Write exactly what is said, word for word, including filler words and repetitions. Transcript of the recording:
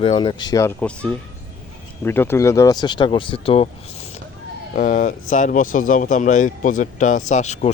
অনেক শেয়ার করছি, ভিডিও তুলে ধরার চেষ্টা করছি। তো চার বছর যাবত আমরা এই প্রজেক্টটা চাষ করছি।